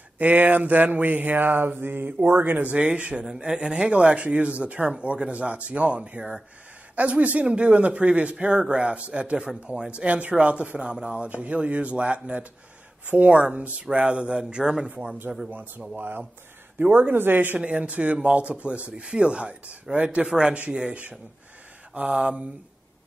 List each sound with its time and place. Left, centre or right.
0.2 s speech: right
2.6 s speech: right
3.3 s speech: centre
11.2 s speech: right; by 14.9 s centre
15.5 s speech: right
16.8 s speech: right
17.6 s speech: right
20.2 s speech: centre
22.1 s speech: right